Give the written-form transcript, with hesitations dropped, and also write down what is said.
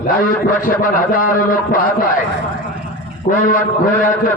Live प्रक्षेपण हजारो लोक पाहत आहेत. कोळवण खोऱ्याचं.